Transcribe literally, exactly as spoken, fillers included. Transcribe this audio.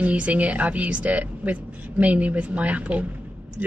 Using it, I've used it with mainly with my Apple.